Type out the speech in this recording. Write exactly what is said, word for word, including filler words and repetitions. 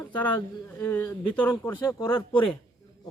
চারা এ, বিতরণ করছে, করার পরে।